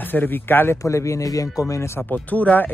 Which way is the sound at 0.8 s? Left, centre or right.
Left.